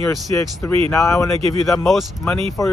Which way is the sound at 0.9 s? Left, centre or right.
Centre.